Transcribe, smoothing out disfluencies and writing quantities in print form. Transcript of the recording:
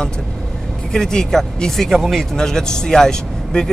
Que critica e fica bonito nas redes sociais.